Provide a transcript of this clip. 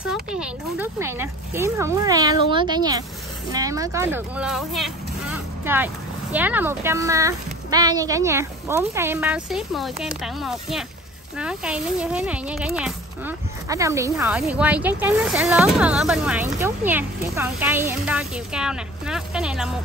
Sốt cái hàng Thủ Đức này nè, kiếm không có ra luôn á cả nhà. Nay mới có được một lô ha. Rồi, giá là 130 nha cả nhà. 4 cây em bao ship, 10 cây em tặng 1 nha. Nó cây nó như thế này nha cả nhà. Ở trong điện thoại thì quay chắc chắn nó sẽ lớn hơn ở bên ngoài một chút nha. Chứ còn cây thì em đo chiều cao nè. Nó cái này là một.